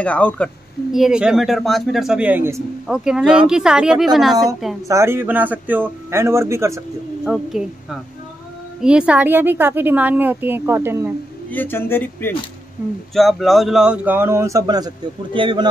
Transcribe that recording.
Out cut. ये देखिए 6 metre 5 metre सभी आएंगे इसमें। ओके, मतलब इनकी साड़ियाँ भी बना सकते हैं। साड़ी भी बना सकते हो, हैंड वर्क भी कर सकते हो। ओके। हाँ, ये साड़ियाँ भी काफी डिमांड में होती हैं कॉटन में। ये चंदेरी प्रिंट जो आप ब्लाउज व्लाउज गाउन वाउन सब बना सकते हो, कुर्तियाँ भी बना।